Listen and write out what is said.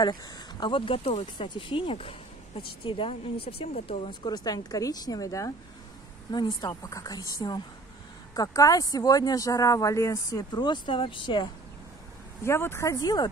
А вот готовый, кстати, финик. Почти, да? Ну, не совсем готовый. Он скоро станет коричневый, да? Но не стал пока коричневым. Какая сегодня жара в Валенсии. Просто вообще. Я вот ходила.